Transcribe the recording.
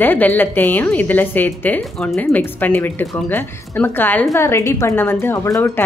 வெல்லத்தையும் இதில் சேர்த்து ஒன்று மிக்ஸ் பண்ணி விட்டுக்கோங்க. நமக்கு அல்வா ரெடி பண்ண வந்து அவ்வளோ.